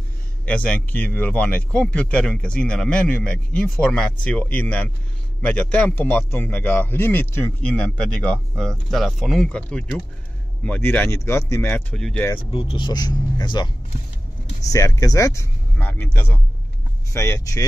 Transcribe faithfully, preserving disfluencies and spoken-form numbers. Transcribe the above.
Ezen kívül van egy komputerünk, ez innen a menü, meg információ, innen megy a tempomatunk, meg a limitünk, innen pedig a telefonunkat tudjuk majd irányítgatni, mert hogy ugye ez bluetoothos ez a szerkezet, mármint ez a fejegység.